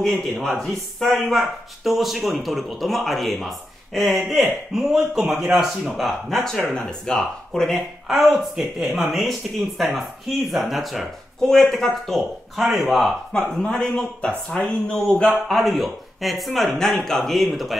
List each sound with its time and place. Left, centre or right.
0.0 s speech: centre
8.1 s speech: centre
13.3 s speech: centre
15.4 s speech: centre